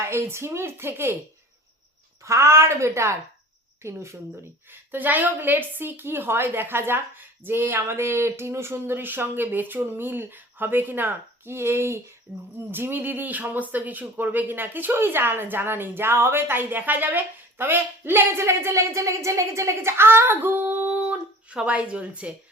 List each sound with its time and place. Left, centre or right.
0.0 s a woman's voice: right
2.2 s a woman's voice: right
3.8 s a woman's voice: right
4.7 s speech: right
12.3 s speech: centre
12.7 s speech: right
18.4 s speech: right
20.0 s speech: right